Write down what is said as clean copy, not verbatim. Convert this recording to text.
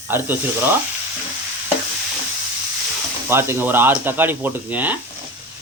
அறுத்து வச்சுருக்குறோம். பார்த்துங்க, ஒரு 6 தக்காளி போட்டுக்குங்க.